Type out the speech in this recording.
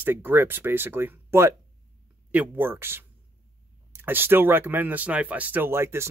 Grips, basically, but it works. I still recommend this knife. I still like this.